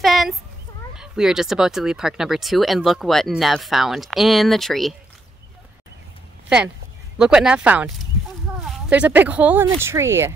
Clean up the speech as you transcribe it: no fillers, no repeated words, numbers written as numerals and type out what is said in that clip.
Finns. We are just about to leave park number 2, and look what Nev found in the tree. Finn, look what Nev found. There's a big hole in the tree.